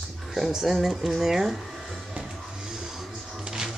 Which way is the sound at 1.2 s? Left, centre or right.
Centre.